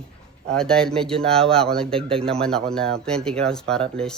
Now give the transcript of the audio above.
Dahil medyo naawa ako, nagdagdag naman ako ng 20 grams para at least.